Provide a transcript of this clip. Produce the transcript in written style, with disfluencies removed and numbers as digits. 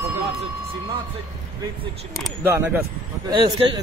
17, 34. Да, на газ.